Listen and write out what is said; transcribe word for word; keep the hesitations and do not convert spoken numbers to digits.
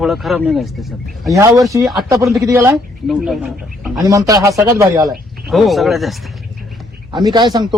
फळं खराब निघायचं त्याच्यात. ह्या वर्षी आतापर्यंत किती गेलाय? नऊ टन. आणि म्हणताय हा सगळ्यात भारी आलाय. हो, सगळ्यात जास्त. आम्ही काय सांगतो?